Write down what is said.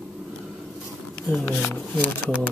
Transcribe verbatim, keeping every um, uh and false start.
There we are, water.